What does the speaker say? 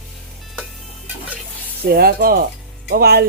เสือก็เมื่อวาน